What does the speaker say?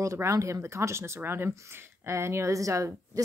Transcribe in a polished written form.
World around him, the consciousness around him. And, you know, this